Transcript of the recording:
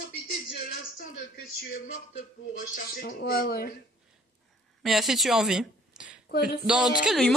Profiter de l'instant que tu es morte pour charger ton téléphone. Mais si tu as envie. Quoi de En tout cas, le